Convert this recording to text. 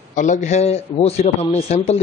अलग है, वो सिर्फ हमने सैंपल।